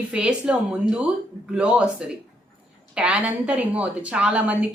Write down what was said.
ఫేస్లో ముందు గ్లో వస్తుంది, ట్యాన్ అంతా రిమూవ్ అవుతుంది. చాలా మందికి.